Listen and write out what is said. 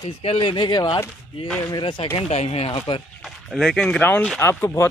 Physical लेने के बाद ये मेरा सेकंड टाइम है यहाँ पर। लेकिन ग्राउंड आपको बहुत।